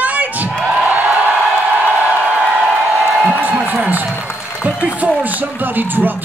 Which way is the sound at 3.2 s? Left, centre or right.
Right.